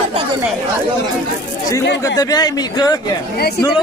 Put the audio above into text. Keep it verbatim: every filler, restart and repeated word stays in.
Si ngul ke debiai mi ke. Nulo.